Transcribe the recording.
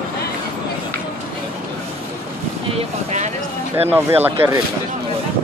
En ole vielä kerinnyt.